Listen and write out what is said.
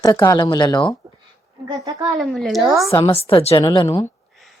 గతకాలములలో గతకాలములలో సమస్త జనులను.